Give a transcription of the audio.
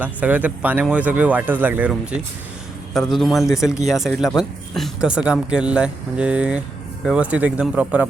सगळं ते पाण्यामुळे सगळे वाटच लागले रूमची. तर आता तुम्हाला दिसेल की ह्या साईडला पण कसं काम केलेलं आहे, म्हणजे व्यवस्थित एकदम प्रॉपर.